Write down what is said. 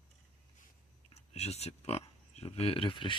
Je sais pas, je vais réfléchir.